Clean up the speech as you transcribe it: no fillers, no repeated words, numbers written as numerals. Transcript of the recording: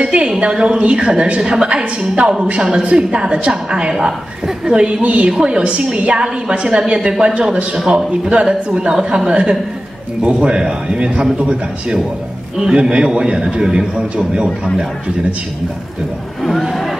电影当中，你可能是他们爱情道路上的最大的障碍了，所以你会有心理压力吗？现在面对观众的时候，你不断的阻挠他们。不会啊，因为他们都会感谢我的，因为没有我演的这个林亨，就没有他们俩之间的情感，对吧？